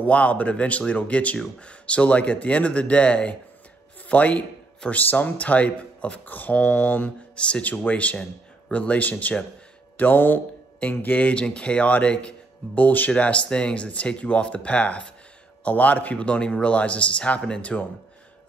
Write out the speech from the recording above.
While, but eventually it'll get you. So like at the end of the day, fight for some type of calm situation, relationship. Don't engage in chaotic bullshit ass things that take you off the path. A lot of people don't even realize this is happening to them.